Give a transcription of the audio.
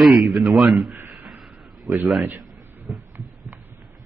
Believe in the one who is light.